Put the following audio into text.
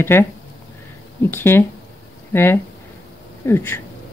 2 ve 3.